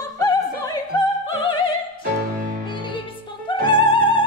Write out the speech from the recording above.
Sei vereint, liebster.